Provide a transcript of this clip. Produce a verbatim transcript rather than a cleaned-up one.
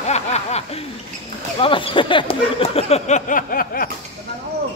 Mama.